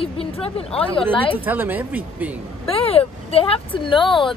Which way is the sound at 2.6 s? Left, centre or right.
Centre.